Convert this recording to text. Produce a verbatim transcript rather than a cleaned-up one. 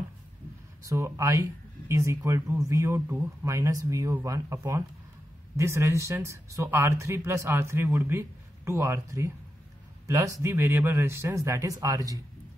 So I is equal to V O two minus V O one upon this resistance. So R three plus R three would be two R three plus the variable resistance, that is R G.